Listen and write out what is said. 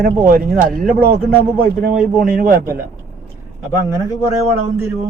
പോരിഞ്ഞ് നല്ല ബ്ലോക്ക് ഉണ്ടാകുമ്പോൾ പൈപ്പിനെ പോയി പോണേന് കുഴപ്പമില്ല. അപ്പൊ അങ്ങനെയൊക്കെ കുറെ വളവും തിരിവും.